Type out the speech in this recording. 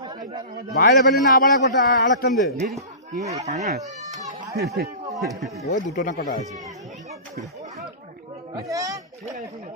বাইরে ফেলি না, আবার একবার আরেক টান দে। ওই দুটো না কটা আছে।